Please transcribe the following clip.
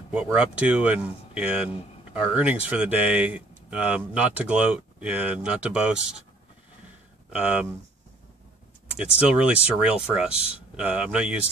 What we're up to and our earnings for the day, not to gloat and not to boast. It's still really surreal for us. I'm not used